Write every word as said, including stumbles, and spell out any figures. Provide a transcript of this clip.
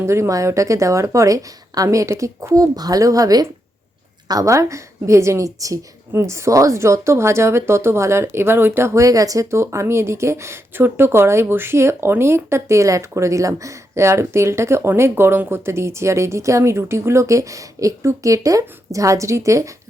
তন্দুরি মায়োটাকে দেওয়ার পরে আমি এটাকে খুব ভালোভাবে আবার ভেজে নিচ্ছি। সস যত ভাজা হবে তত ভালো। আর এবার ওইটা হয়ে গেছে, তো আমি এদিকে ছোট্ট কড়াই বসিয়ে অনেকটা তেল অ্যাড করে দিলাম, আর তেলটাকে অনেক গরম করতে দিয়েছি। আর এদিকে আমি রুটিগুলোকে একটু কেটে ঝাঁঝরিতে।